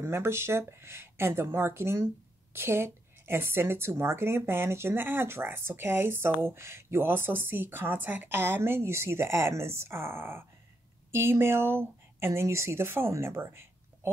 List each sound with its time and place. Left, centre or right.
0.0 s speech: right